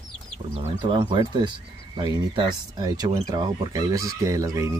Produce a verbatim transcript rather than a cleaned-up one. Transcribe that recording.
Por el momento van fuertes. La gallinita ha hecho buen trabajo porque hay veces que las gallinitas